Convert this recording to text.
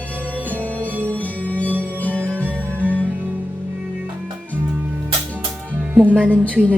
목마는 주인을.